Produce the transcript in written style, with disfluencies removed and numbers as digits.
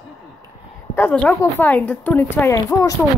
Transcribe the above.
Dat was ook wel fijn, dat toen ik 2-1 voor stond.